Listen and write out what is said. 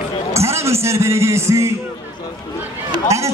Karamürsel Belediyesi.